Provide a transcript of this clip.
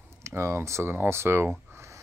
So then also,